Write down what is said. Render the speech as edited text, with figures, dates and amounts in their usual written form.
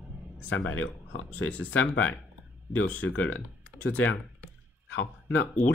360，好，所以是360个人，就这样。好，那五。